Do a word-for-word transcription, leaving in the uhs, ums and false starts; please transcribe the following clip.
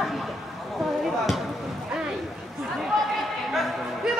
Hyvä.